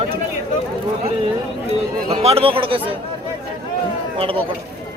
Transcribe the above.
पाठ बोकड कसं? पाठ बोकड.